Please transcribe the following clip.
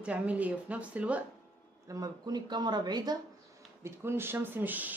تعملي إيه. وفي نفس الوقت لما بتكون الكاميرا بعيدة بتكون الشمس مش.